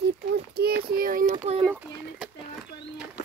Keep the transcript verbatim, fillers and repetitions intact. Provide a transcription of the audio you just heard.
¿Y por qué si hoy no podemos? Tiene, se te va a cuernear.